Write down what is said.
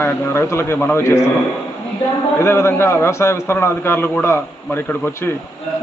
రైతులకి మనవి చేస్తున్నాం. ఇదే విధంగా వ్యవసాయ విస్తరణ అధికారులు కూడా మరి ఇక్కడికి వచ్చి.